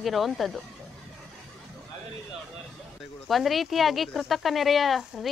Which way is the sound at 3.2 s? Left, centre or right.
Centre.